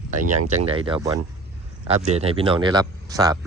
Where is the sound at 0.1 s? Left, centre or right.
Right.